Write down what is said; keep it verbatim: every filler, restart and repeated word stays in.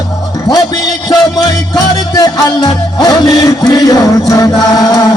পবিত্রময় করতে আল্লাহর অলি প্রিয় জনা।